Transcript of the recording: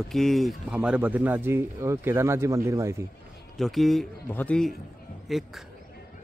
कि हमारे बद्रीनाथ जी और केदारनाथ जी मंदिर में आई थी, जो कि बहुत ही एक।